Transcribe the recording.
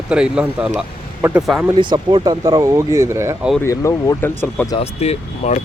ಇಲ್ಲ ಅಂತ ಅಲ್ಲ, but family support ಅಂತರ ಹೋಗಿದ್ರೆ ಅವ್ರು ಎಲ್ಲೋ ಹೋಟೆಲ್ ಸ್ವಲ್ಪ ಜಾಸ್ತಿ.